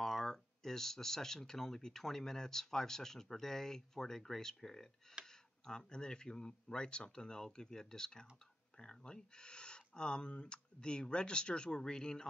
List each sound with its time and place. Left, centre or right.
0.0 s speech: centre
5.2 s a sound: right
5.7 s speech: centre